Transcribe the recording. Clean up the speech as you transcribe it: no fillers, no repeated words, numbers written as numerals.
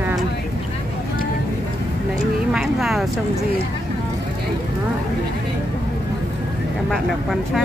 Nãy nghĩ mãi ra là sông gì. Đó. Các bạn được quan sát.